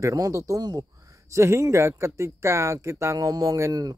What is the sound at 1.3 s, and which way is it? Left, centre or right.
Speech, right.